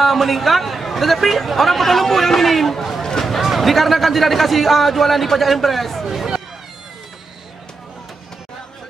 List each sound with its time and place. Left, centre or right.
0.0 s speech: centre
3.0 s a sound: centre
3.4 s speech: centre
6.0 s hubbub: centre